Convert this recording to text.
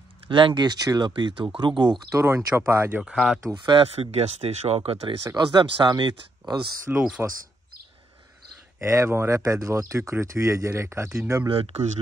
Lengéscsillapítók, rugók, toronycsapágyak, hátul felfüggesztés alkatrészek. Az nem számít, az lófasz. El van repedve a tükröd, hülye gyerek, hát így nem lehet közlekedni.